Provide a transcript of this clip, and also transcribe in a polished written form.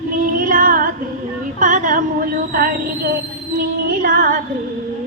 నీలాద్రి పదములు కడిగే నీలాద్రి.